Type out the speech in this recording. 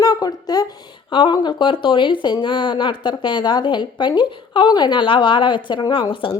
கொடுத்து அவங்களுக்கு ஒரு தொழில் செஞ்சால் நடத்துறதுக்கு ஏதாவது ஹெல்ப் பண்ணி அவங்கள நல்லா வாழ வச்சிருங்க. அவங்க.